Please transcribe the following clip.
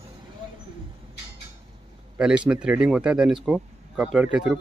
पहले इसमें थ्रेडिंग होता है, then इसको कपलर के थ्रू।